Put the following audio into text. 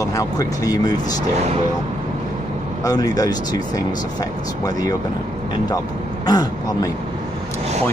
On how quickly you move the steering wheel. Only those two things affect whether you're going to end up, pardon me,